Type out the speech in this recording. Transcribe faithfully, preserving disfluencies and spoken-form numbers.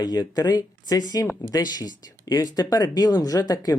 Е три, С сім, Д шість. І ось тепер білим вже таки.